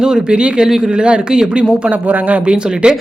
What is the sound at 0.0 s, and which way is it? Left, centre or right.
Speech, centre.